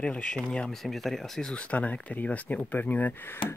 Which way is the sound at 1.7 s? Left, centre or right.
Left.